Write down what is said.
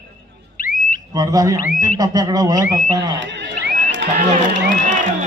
स्पर्धा ही अंतिम टप्प्याकडे वळत असताना चांगलं रोमहर्षक.